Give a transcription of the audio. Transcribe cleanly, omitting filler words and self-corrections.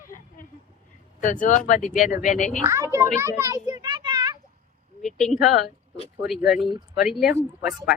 તો જો બધી બેનો બેન થોડી ઘણી મીટિંગ હ, તો થોડી ઘણી કરી લે હું પછી.